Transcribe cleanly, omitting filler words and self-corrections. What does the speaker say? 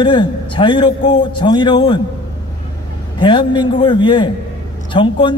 자유롭고 정의로운 대한민국을 위해 정권.